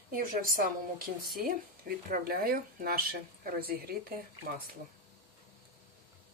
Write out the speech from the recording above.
І вже в самому кінці відправляю наше розігріте масло.